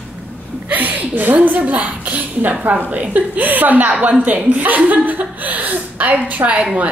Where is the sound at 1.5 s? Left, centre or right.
Right.